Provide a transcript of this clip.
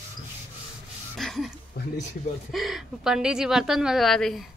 पंडित जी बर्तन मजवा रहे हैं।